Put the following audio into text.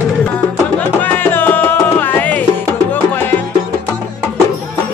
Gogo kɔe lo, aye, gogo kɔe.